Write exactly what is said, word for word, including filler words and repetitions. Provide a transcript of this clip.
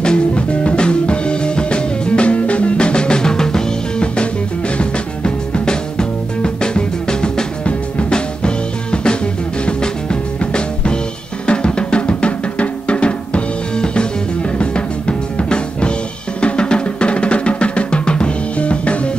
(no speech)